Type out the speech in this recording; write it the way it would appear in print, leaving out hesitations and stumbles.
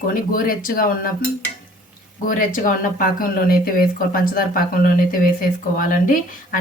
గోరెచ్చగా ఉన్న పాకంలోనైతే వేసుకోవాలి, పంచదార పాకంలోనైతే వేసేసుకోవాలండి.